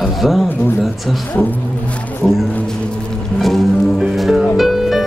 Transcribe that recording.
עברנו לצפון.